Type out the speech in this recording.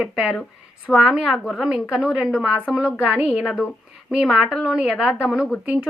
చెప్పారు. స్వామి, ఆ గుర్రం ఇంకనూ 2 మాసములకు గాని ఈనదు. మీ మాటల్లోని యథార్థమును గుర్తించు.